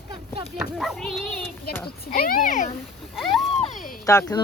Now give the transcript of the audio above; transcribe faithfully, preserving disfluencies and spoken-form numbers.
Картопля фрі. Я тут сидів біля мами. Так, ну.